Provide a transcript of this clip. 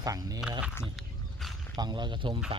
ฝั่งนี้ครับนี่ ฝั่งลอยกระทงฝั่ง